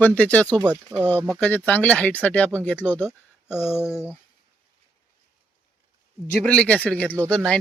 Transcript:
पण त्याच्यासोबत मकाच्या चांगल्या हाईटसाठी आपण घेतलं होतं जिब्रेलिक ॲसिड घेतलं होतं. 9.